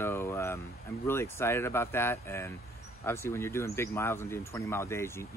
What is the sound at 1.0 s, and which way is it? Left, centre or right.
Speech, centre.